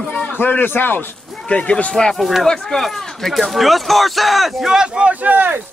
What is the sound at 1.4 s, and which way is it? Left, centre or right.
Speech, left.